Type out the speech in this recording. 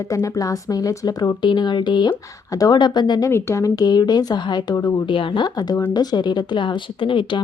തന്നെ പ്ലാസ്മയിലെ ചില പ്രോട്ടീനുകളുടെയും അതോടൊപ്പം തന്നെ വിറ്റാമിൻ കെയുടെയും സഹായത്തോടു കൂടിയാണ്. അതുകൊണ്ട് ശരീരത്തിൽ ആവശ്യത്തിന് വിറ്റാമിൻ